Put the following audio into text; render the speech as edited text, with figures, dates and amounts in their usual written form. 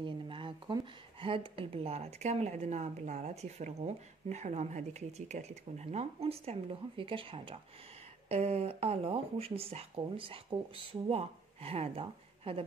معاكم هاد البلارات كامل، عندنا بلارات يفرغوا، نحو لهم هذيك l'étiquette اللي تكون هنا ونستعملوهم في كاش حاجة. Alors واش نسحقوا؟ نسحقوا soit هذا.